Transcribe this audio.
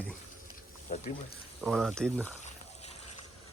હતી. ઓના હતી જ ને.